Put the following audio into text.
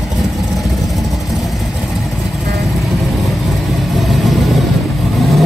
(no speech)